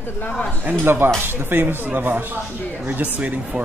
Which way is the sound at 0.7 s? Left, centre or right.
Right.